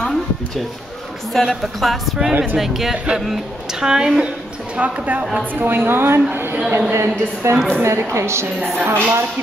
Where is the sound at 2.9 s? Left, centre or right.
Centre.